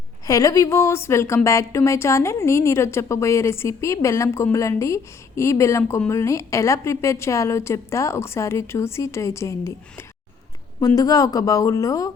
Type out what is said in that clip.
Hello viewers, welcome back to my channel. నేను ఈరోజు చెప్పబోయే రెసిపీ బెల్లం కొమ్ములండి. ఈ బెల్లం కొమ్ముల్ని ఎలా ప్రిపేర్ చేయాలో చెప్తా, ఒకసారి చూసి ట్రై చేయండి. ముందుగా ఒక బౌల్లో